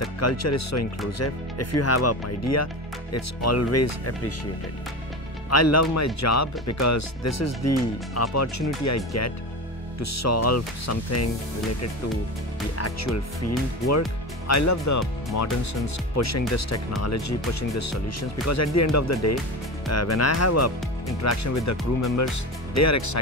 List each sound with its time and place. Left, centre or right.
0.2 s speech: left
5.5 s speech: left
12.7 s speech: left